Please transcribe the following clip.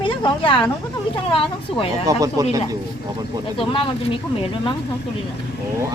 มีทั้งสองอย่างทั้งก็ต้องมีทั้งลาวทั้งสวย อ๋อก็ นะทั้ง ปนๆ สุรินทร์อะ กันอยู่อ๋อปนๆ แต่ส่วนมากมันจะมีเขมรด้วยมั้งทั้งสุรินทร์อะ โอ้